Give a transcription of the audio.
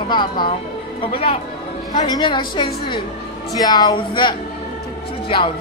霸包，我不知道它里面的馅是饺子，是饺子。